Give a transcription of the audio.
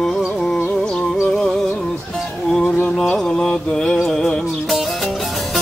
Uğruna ağladım.